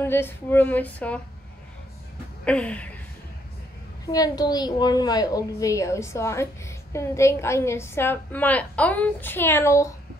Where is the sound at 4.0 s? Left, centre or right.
Centre.